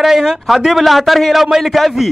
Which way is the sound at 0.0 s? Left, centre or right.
Centre.